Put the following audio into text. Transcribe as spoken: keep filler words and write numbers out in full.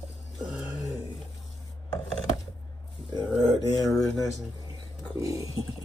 Alright. That right there, real nice and cool.